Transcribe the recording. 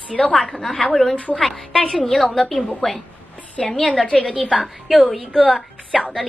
的话，可能还会容易出汗，但是尼龙的并不会。前面的这个地方又有一个小的。